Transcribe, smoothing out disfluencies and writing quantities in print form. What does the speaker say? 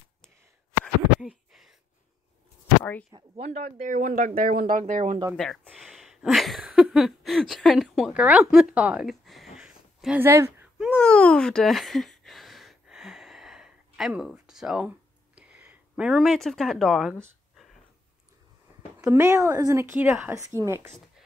Sorry. One dog there, one dog there, one dog there, one dog there. Trying to walk around the dogs because I've moved. I moved, so my roommates have got dogs. The male is an Akita Husky mixed.